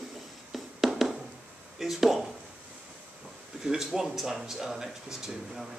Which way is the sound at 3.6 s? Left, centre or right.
Centre.